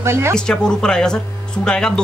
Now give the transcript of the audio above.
है। इस स्टेप और ऊपर आएगा सर, सूट आएगा।